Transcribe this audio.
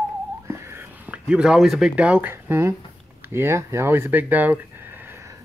You was always a big dog, hmm? Yeah, you're always a big dog.